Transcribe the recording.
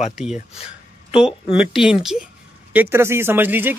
पाती है। तो मिट्टी इनकी एक तरह से ये समझ लीजिए।